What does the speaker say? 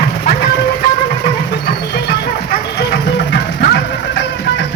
பண்ணாரிய.